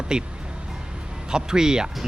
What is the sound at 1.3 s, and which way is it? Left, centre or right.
Speech, centre.